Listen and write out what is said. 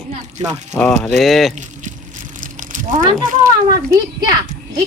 না। রে। ওখান থেকে আমার ভিক্ষা।